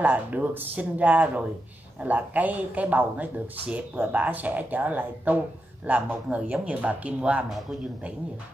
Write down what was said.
Là được sinh ra rồi là cái bầu nó được xịp rồi bà sẽ trở lại tu, là một người giống như bà Kim Hoa mẹ của Dương Tiễn vậy.